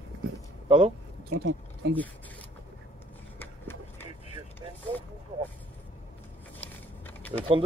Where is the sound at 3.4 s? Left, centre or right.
Centre.